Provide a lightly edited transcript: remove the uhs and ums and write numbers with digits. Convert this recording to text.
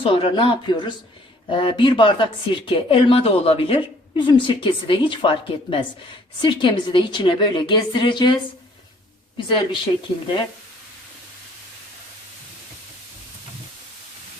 Sonra ne yapıyoruz? Bir bardak sirke, elma da olabilir, üzüm sirkesi de hiç fark etmez. Sirkemizi de içine böyle gezdireceğiz. Güzel bir şekilde.